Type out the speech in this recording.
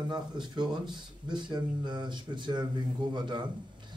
Danach ist für uns ein bisschen speziell wegen Govardhan.